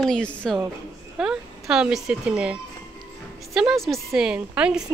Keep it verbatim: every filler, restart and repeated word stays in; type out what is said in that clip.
Yusuf? Ha? Tamir setini. İstemez misin? Hangisini?